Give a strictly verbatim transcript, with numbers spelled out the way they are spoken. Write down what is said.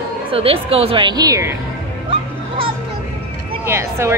So this goes right here. Yeah, so we're